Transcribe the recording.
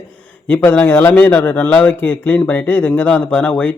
இப்போ நாங்கள் எல்லாமே நல்லாவே க்ளீன் பண்ணிவிட்டு இது இங்கே தான் வந்து பார்த்தீங்கன்னா ஒயிட்.